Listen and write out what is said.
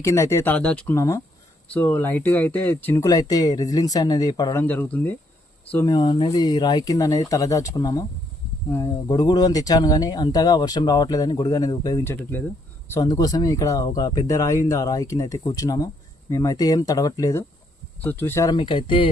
కింద అయితే తలదాచుకున్నాము. సో లైట్గా అయితే చినుకులు అయితే రిజ్లింగ్స్ అనేది పడడం జరుగుతుంది. సో మేము అనేది రాయి కింద అనేది తలదాచుకున్నాము. గొడుగుడు అని తెచ్చాను కానీ అంతగా వర్షం రావట్లేదని గొడుగు అనేది ఉపయోగించట్లేదు. సో అందుకోసమే ఇక్కడ ఒక పెద్ద రాయి ఉంది, ఆ రాయి కింద అయితే కూర్చున్నాము. మేమైతే ఏం తడవట్లేదు. సో చూసారా, మీకైతే.